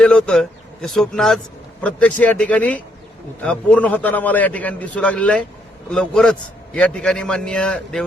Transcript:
होतं ते स्वप्न आज प्रत्यक्ष या ठिकाणी पूर्ण होताना मला या ठिकाणी दिसू लागलेलं आहे. लवकरच या ठिकाणी माननीय.